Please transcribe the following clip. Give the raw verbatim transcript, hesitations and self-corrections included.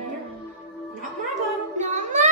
Not my bottle. Not my.